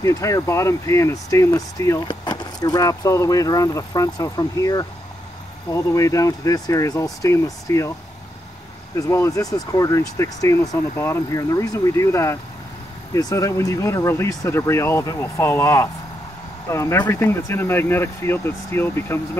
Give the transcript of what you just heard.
The entire bottom pan is stainless steel. It wraps all the way around to the front, so from here all the way down to this area is all stainless steel, as well as this is 1/4 inch thick stainless on the bottom here. And the reason we do that is so that when you go to release the debris, all of it will fall off. Everything that's in a magnetic field that's steel becomes